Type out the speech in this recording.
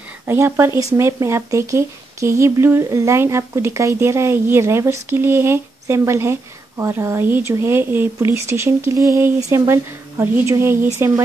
यहाँ पर इस मैप में आप देखें कि ये ब्लू लाइन आपको दिखाई दे रहा है, ये रिवर्स के लिए है, सिंबल है, और ये जो है पुलिस स्टेशन के लिए है ये सिंबल, और ये जो है ये सिंबल।